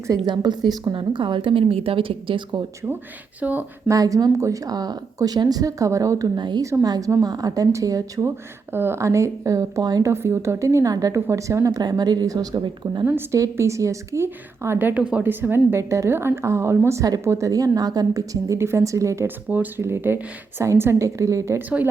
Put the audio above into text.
Examples తీసుకున్నాను, కావాలంటే మీరు మిగతావి చెక్ చేసుకోవచ్చు. So maximum questions cover అవుతున్నాయి. So maximum attempt చేయొచ్చు అనే point of view తోటి నేను అడ్డా 247 నా ప్రైమరీ రిసోర్స్గా పెట్టుకున్నాను. And state పీసీఎస్కి Adda 247 better and almost సరిపోతుంది అని నాకు అనిపించింది. Defence related, sports related, science and tech related. So ఇలా.